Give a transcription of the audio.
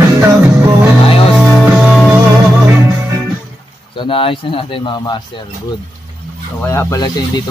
Ayos. So naayos na natin mga master. Good. So kaya pala siya hindi.